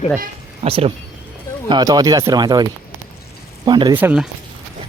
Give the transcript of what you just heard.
इकडे आहे आश्रम. हा, तो तीच आश्रम आहे. तो पांढरं दिसेल ना.